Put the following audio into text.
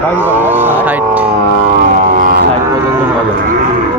60 পর্যন্ত বলে।